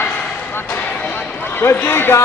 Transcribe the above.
Good D, guys.